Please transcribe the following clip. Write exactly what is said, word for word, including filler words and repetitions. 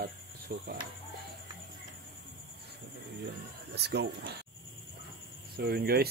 Sukat. So yun, let's go. So yun guys.